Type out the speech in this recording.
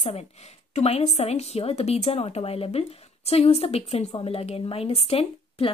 7. To minus 7 here, the beads are not available. So use the big friend formula again, minus 10 plus.